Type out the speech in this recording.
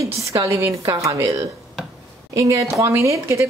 ziska li vinn karamel. Inn gagn 3 minit, gete